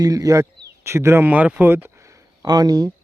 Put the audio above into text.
या छिद्रामार्फत आणि.